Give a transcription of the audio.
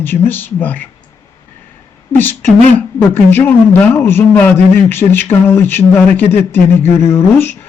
Var. BIST tüme bakınca onun da uzun vadeli yükseliş kanalı içinde hareket ettiğini görüyoruz.